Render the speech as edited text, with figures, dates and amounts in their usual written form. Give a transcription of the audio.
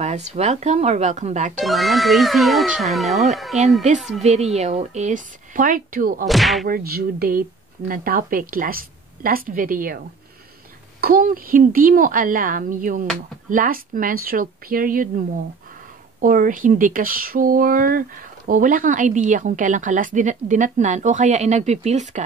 Welcome or welcome back to Mama Grazielle channel, and this video is part 2 of our due date na topic last video. Kung hindi mo alam yung last menstrual period mo or hindi ka sure o wala kang idea kung kailan ka last dinatnan o kaya ay nagpipills ka.